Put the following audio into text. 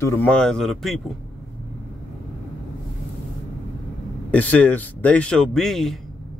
Through the minds of the people. It says, they shall be